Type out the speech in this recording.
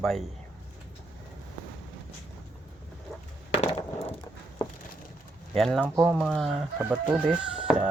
Yan lang po mga kabartudes.